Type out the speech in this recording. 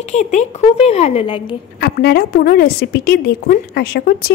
খেতে খুবই ভালো লাগে। আপনারা পুরো রেসিপিটি দেখুন, আশা করছি।